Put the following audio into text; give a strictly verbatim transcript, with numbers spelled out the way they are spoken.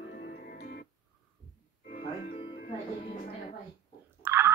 ไป ไปเองไปเอาไป